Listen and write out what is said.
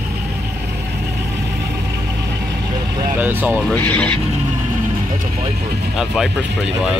Bet it's all original. That's a Viper. That Viper's pretty loud.